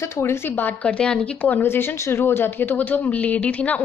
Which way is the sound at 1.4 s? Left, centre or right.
Left.